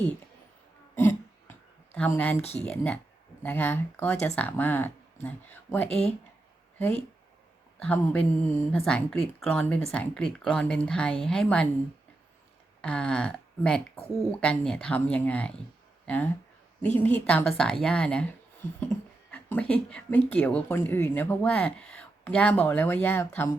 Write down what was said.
ทำงานเขียนเนี่ยนะคะ ก็จะสามารถนะว่าเอ๊ะ เฮ้ย ทำเป็นภาษาอังกฤษกลอนเป็นภาษาอังกฤษกลอนเป็นไทยให้มัน match คู่กันเนี่ยทำยังไง นะนี่ตามภาษาย่านะ ไม่เกี่ยวกับคนอื่นนะ เพราะว่า ย่าบอกแล้วว่าย่าทำ